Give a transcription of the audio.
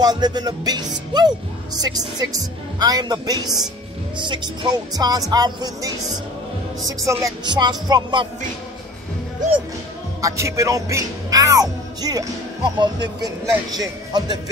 I live in a beast. Woo! 6-6, I am the beast. 6 protons I release. 6 electrons from my feet. Woo! I keep it on beat. Ow! Yeah, I'm a living legend. A living.